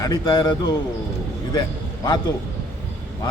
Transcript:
ನಡೀತಾ ಇರೋದು ಇದೆ ಮಾತು.